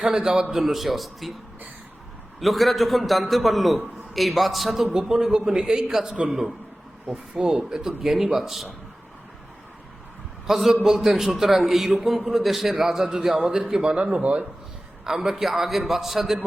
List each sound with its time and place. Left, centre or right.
0.1 s a man's voice: centre
0.5 s a man's voice: centre
2.4 s a man's voice: centre
7.3 s a man's voice: centre
10.4 s a man's voice: centre
14.0 s speech: right
15.0 s a man's voice: centre